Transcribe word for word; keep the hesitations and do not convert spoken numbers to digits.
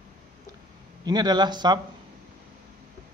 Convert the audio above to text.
Ini adalah sub.